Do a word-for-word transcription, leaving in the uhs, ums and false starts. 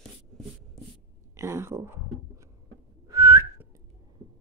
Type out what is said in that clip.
اهو.